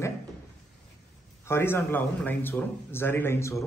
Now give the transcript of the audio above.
ஹரிசாண்டலாகவும் lines வரும், zari lines வரும்.